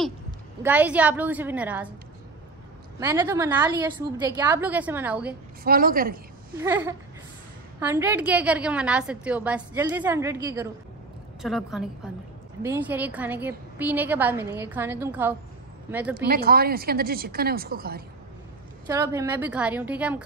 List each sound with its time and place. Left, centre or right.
0.6 s a woman's voice: centre
3.0 s a woman's voice: centre
5.6 s a woman's voice: right
6.5 s a woman's voice: centre
16.3 s a woman's voice: right
18.9 s a woman's voice: centre